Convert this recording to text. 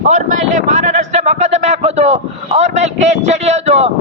ಅವ್ರ ಮೇಲೆ ಮಾನನಷ್ಟ ಮೊಕದ್ದಮೆ ಹಾಕೋದು, ಅವ್ರ ಮೇಲೆ ಕೇಸ್ ಜಡಿಯೋದು.